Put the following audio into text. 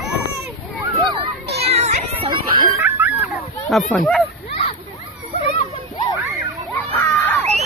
Have fun.